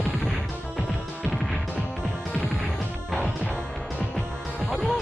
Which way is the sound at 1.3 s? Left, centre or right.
Centre.